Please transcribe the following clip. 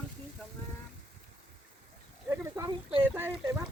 เดี๋ยวก็ไปซ่องเปใส่ไปวัด